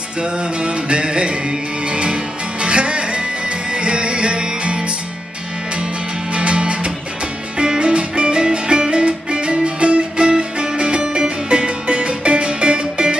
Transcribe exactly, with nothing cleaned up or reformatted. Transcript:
Destiny. Hey, hey, hey.